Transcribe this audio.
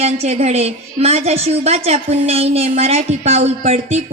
यांचे धडे. माझ्या शिवबाच्या पुण्याईने मराठी पाऊल पडती.